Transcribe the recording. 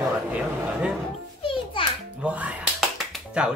것 같아요? 이거는? 피자. 뭐야? 자, 우리.